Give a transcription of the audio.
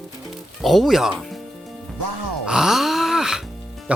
어우야. 아, 야.